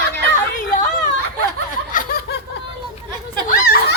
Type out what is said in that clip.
Naiyak!